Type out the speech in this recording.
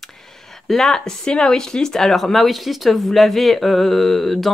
Là, c'est ma wishlist. Alors, ma wishlist, vous l'avez dans